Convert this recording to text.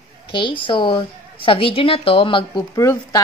Okay, so sa video na to, magpo-prove